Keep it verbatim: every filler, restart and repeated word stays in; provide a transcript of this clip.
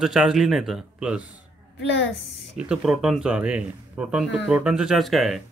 Charge लिही नाही तर प्लस. प्लस. इथं प्रोटॉनचा रे, प्रोटॉन. प्रोटॉनचा चार्ज काय आहे?